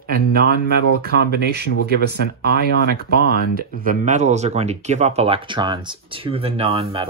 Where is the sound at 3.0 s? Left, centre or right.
Right.